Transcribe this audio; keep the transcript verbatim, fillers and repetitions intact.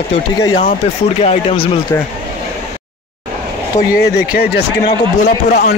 सकते हो, ठीक है। यहाँ पे फूड के आइटम्स मिलते हैं। तो ये देखिए, जैसे कि मैंने आपको बोला पूरा।